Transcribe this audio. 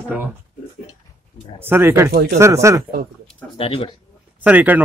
Sir ಈ ಕಡೆ, sir sir sir ಈ ಕಡೆ.